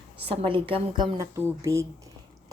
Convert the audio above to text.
Sa maligamgam na tubig.